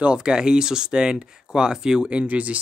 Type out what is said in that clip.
Don't forget, he sustained quite a few injuries this